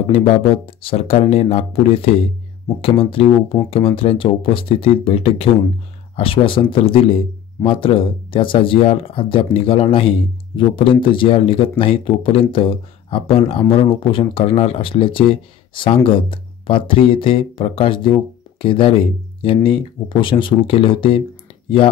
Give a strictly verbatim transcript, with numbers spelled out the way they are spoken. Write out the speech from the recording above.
मागणीबाबत सरकारने नागपूर येथे मुख्यमंत्री व उपमुख्यमंत्र्यांच्या उपस्थितीत बैठक घेऊन आश्वासन तर दिले, मात्र त्याचा जी आर अद्याप निघाला नाही. जोपर्यंत जी आर निघत नाही तोपर्यंत आपण आमरण उपोषण करणार असल्याचे सांगत पाथरी येथे प्रकाशदेव केदारे यांनी उपोषण सुरू केले होते. या.